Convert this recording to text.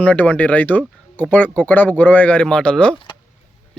ఉన్నటువంటి రైతు కుక్కడపు గురవయ్య గారి మాటల్లో.